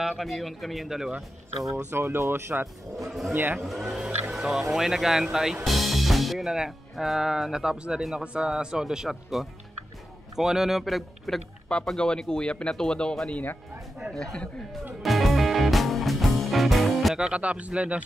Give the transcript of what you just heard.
Kami yung dalawa. So solo shot niya. So ako ngayon nag-aantay. So yun na nga. Natapos na rin ako sa solo shot ko. Kung ano-ano yung pinagpapagawa ni Kuya, pinatuwad ako kanina. Nakakatapos lang ng